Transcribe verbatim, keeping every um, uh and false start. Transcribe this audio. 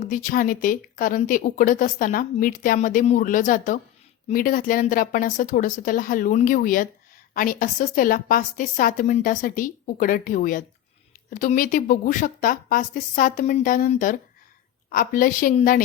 अगदी छान येते, कारण ते उकडत असताना मीठ त्यामध्ये मुरलं जातं. मीठ घातल्यानंतर आपण असं थोडंसं त्याला हलवून घेऊयात आणि असंच त्याला पाच ते सात मिनिटासाठी उकडत ठेवूयात. तर तुम्ही ते बघू शकता, पाच ते सात मिनिटानंतर आपलं शेंगदाणे.